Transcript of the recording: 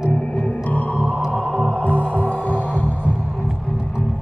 (no speech)